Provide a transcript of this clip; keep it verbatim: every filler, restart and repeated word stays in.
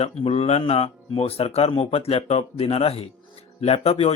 मुलांना मो सरकार मोफत लॅपटॉप देणार आहे. लॅपटॉप योजना.